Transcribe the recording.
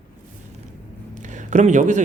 그러면 여기서